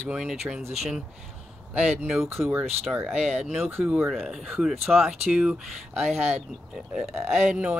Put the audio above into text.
Going to transition, I had no clue where to start. I had no clue who to talk to. I had no